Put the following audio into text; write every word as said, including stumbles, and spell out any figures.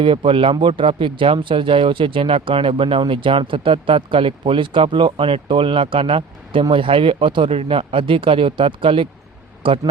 પર લાંબો traffic jam સર્જાયો છે, જેના કારણે બનાવની જાણ થતાં તાત્કાલિક પોલીસ કાફલો અને ટોલ નાકાના તેમજ હાઈવે ઓથોરિટીના અધિકારીઓ તાત્કાલિક ઘટના.